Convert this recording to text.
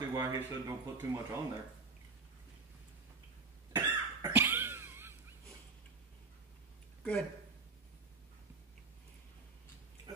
See why he said don't put too much on there. Good.